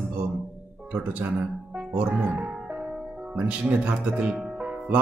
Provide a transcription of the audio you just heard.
സംഭവം ടോട്ടോചാന് ഓർമ്മ വന്നു. മനുഷ്യൻ യഥാർത്ഥത്തിൽ.